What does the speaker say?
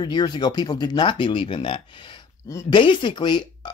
Years ago, people did not believe in that. Basically,